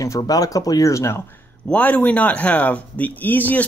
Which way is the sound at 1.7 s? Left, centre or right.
Left.